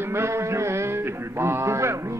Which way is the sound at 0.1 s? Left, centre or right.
Right.